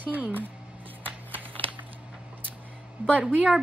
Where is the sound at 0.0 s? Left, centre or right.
Right.